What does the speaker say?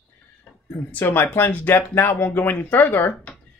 So my plunge depth now won't go any further.